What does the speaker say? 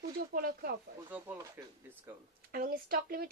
পুজো উপলক্ষে অফার, পুজো উপলক্ষে ডিসকাউন্ট এবং স্টক লিমিট।